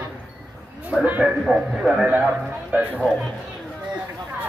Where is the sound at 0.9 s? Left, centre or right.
Centre.